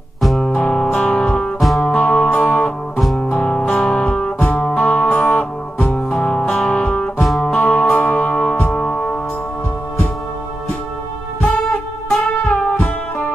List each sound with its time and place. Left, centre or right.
0.2 s music: centre
0.5 s music: centre
1.6 s music: centre
2.0 s music: left
3.0 s music: centre
3.3 s music: centre
7.2 s music: centre
7.4 s music: left
11.5 s music: centre